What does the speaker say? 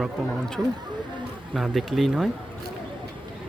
রকম অঞ্চল না দেখলেই নয়।